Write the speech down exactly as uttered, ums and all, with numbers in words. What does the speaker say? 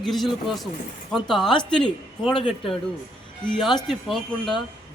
గిరిజనుల కోసం కొంత ఆస్తిని కూడగట్టాడు. ఈ ఆస్తి పోకుండా.